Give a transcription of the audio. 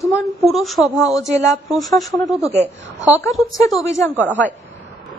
বর্ধমান পুরসভা ও জেলা প্রশাসনের উদ্যোগে হকার উচ্ছেদ অভিযান করা হয়।